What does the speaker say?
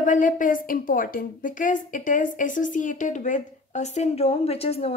Lip is important because it is associated with a syndrome which is known